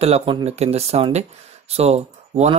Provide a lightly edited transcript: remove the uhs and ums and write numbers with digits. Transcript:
Account కింద ఇస్తామండి. So owner.